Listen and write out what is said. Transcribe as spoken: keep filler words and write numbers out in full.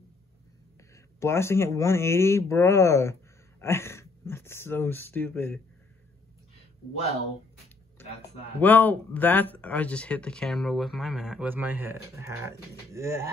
Blasting at one eighty? Bruh. I, that's so stupid. Well, that's that. Well, that, I just hit the camera with my mat, with my head, hat. Yeah.